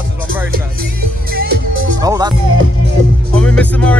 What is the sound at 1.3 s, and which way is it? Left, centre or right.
Speech, right.